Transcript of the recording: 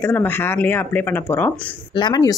நம்ம ஹேர்லேயே அப்ளை பண்ண போகிறோம். Lemon use.